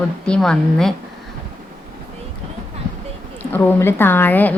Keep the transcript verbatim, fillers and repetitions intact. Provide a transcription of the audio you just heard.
വന്ന് റൂമിൽ താഴെ.